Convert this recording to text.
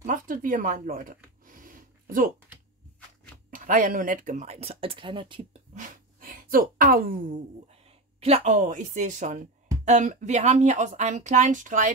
Macht es, wie ihr meint, Leute. So. War ja nur nett gemeint, als kleiner Tipp. So, au. Klar, oh, ich sehe schon. Wir haben hier aus einem kleinen Streit